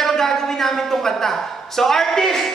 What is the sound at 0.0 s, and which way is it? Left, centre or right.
A woman's voice, centre.